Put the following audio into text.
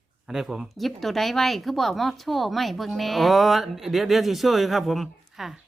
อันนี้ผม หยิบตัวใดไว้คือบอกมาโชว์ไม่เบิ่งแน่ อ๋อเดี๋ยวสิโชว์อยู่ครับผม ค่ะ